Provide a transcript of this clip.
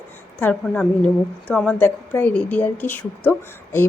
তারপর নামিয়ে নেবো। তো আমার দেখো প্রায় রেডি আর কি শুক্তো। এই।